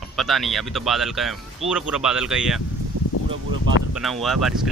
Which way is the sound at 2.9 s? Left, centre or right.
Right.